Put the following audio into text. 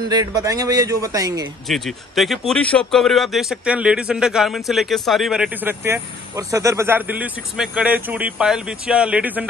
Rate बताएंगे भैया जो बताएंगे। जी जी, देखिए पूरी शॉप कवर आप देख सकते हैं, ladies under garment से लेके सारी वैरायटीज रखते हैं। और सदर बाजार दिल्ली 6 में कड़े, चूड़ी, पायल, बिछिया, लेडीज अंडर।